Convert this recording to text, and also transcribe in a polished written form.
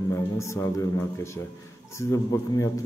Sağlıyorum arkadaşlar. Siz de bu bakımı yaptırmak